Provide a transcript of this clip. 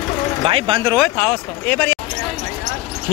भाई बंद रहो था उसको एक बार।